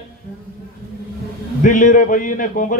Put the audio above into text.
Delhi re baiyene Congress.